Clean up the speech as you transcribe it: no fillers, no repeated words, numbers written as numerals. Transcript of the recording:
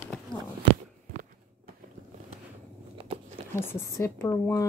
Has a zipper one.